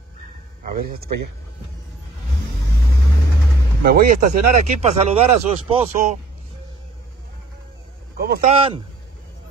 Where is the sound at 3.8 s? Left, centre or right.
Right.